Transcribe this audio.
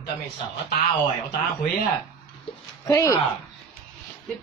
Oix daaih hueix aqv. 可以。